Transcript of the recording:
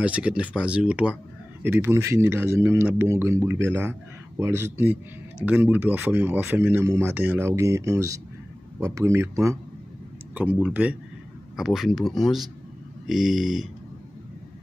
59 pa 03. Epi pou nou fini la zanmi m, n ap ba w yon grenn boul pè la. Ou al soutni grenn boul pè w ap fèmen nan men w maten an la, ou genyen 11. W ap premye pran kòm boul pè. Aprè w fin pran 11, e.